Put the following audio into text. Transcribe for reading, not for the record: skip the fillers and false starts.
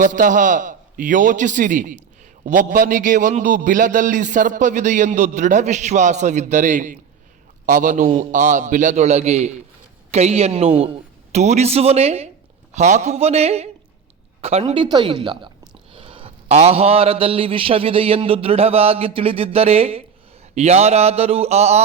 ಸ್ವತಃ ಯೋಚಿಸಿರಿ, ಒಬ್ಬನಿಗೆ ಒಂದು ಬಿಲದಲ್ಲಿ ಸರ್ಪವಿದೆ ಎಂದು ದೃಢ ವಿಶ್ವಾಸವಿದ್ದರೆ ಅವನು ಆ ಬಿಲದೊಳಗೆ ಕೈಯನ್ನು ತೂರಿಸುವನೇ, ಹಾಕುವನೇ? ಖಂಡಿತ ಇಲ್ಲ. ಆಹಾರದಲ್ಲಿ ವಿಷವಿದೆ ಎಂದು ದೃಢವಾಗಿ ತಿಳಿದಿದ್ದರೆ ಯಾರಾದರೂ ಆ